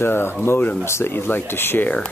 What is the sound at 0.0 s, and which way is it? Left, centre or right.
Speech, left.